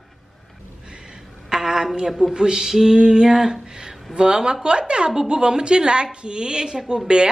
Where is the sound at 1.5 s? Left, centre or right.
Centre.